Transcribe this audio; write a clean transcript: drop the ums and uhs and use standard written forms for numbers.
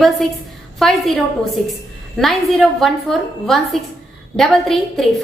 665026, 9014163335.